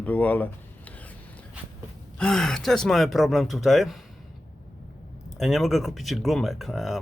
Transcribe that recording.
Było, ale to jest mały problem tutaj. Ja nie mogę kupić gumek.